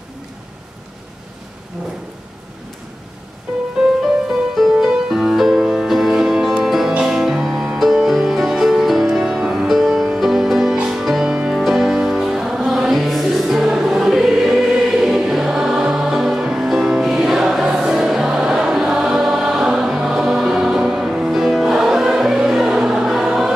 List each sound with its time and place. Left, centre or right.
3.8 s music: centre